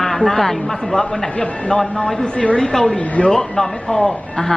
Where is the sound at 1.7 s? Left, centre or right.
Left.